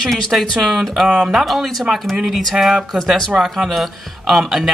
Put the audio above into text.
Sure you stay tuned, not only to my community tab, because that's where I kind of announce.